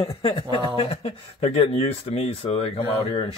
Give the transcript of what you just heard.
Wow. They're getting used to me, so they come out here and